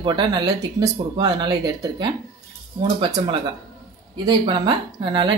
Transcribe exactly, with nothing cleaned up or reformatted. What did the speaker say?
போட்டால் நல்லா திக்னஸ் கொடுக்கும், அதனால் இதை எடுத்திருக்கேன். மூணு பச்சை மிளகா. இதை இப்போ நம்ம நல்லா